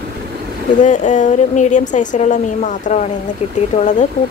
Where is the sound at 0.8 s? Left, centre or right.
Left.